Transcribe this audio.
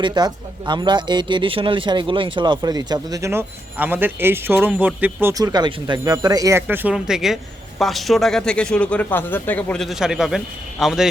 তাঁত। আমরা এই ট্রেডিশনাল শাড়িগুলো ইনশাল্লাহ অফারে দিচ্ছি আপনাদের জন্য। আমাদের এই শোরুম ভর্তি প্রচুর কালেকশন থাকবে। আপনারা এই একটা শোরুম থেকে 500 টাকা থেকে শুরু করে 5000 টাকা পর্যন্ত শাড়ি পাবেন আমাদের।